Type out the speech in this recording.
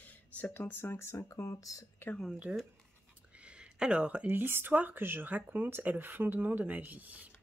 75, 50, 42. Alors, l'histoire que je raconte est le fondement de ma vie.